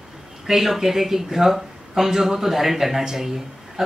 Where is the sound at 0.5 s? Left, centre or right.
Centre.